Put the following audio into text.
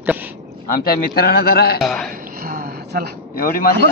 आमच्या मित्रांना जरा चला. एवढी माझी.